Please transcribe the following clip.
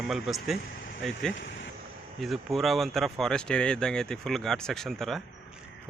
ನಮ್ಮಲ್ಲಿ ಬಸ್ತಿ ಐತಿ. ಇದು ಪೂರಾ ಒಂಥರ ಫಾರೆಸ್ಟ್ ಏರಿಯಾ ಇದ್ದಂಗೆ ಐತಿ, ಫುಲ್ ಘಾಟ್ ಸೆಕ್ಷನ್ ಥರ.